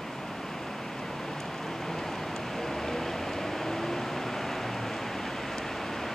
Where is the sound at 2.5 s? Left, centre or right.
Centre.